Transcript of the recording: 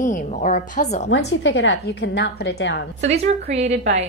Or a puzzle. Once you pick it up, you cannot put it down. So these were created by